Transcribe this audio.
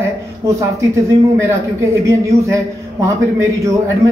है वो सहाफ़ती तंज़ीमों मेरा, क्योंकि ABN news है, वहाँ पर मेरी जो एडमिन।